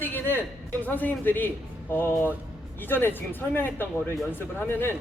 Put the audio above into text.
뛰기는 지금 선생님들이 이전에 지금 설명했던 거를 연습을 하면은.